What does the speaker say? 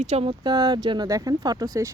চমৎকার জন্য দেখেন ফটো সেশন।